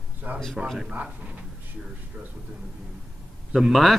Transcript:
So how do you find the maximum shear stress within the beam? The